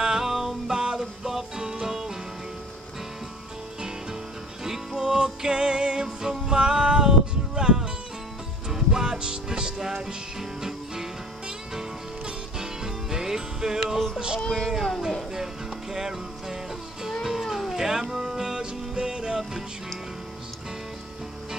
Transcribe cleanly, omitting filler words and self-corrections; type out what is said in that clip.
Down by the Buffalo Leap, people came from miles around to watch the statue leap. They filled the square with their caravans, cameras lit up the trees.